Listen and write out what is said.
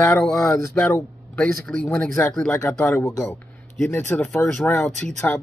This battle basically went exactly like I thought it would go. Getting into the first round, Ttop